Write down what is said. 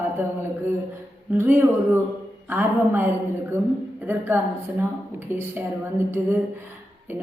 பார்த்தவங்களுக்கு நிறைய ஒரு ஆர்வமாக இருந்திருக்கும். எதற்காக சொன்னால், ஓகே ஷேர் வந்துட்டுது.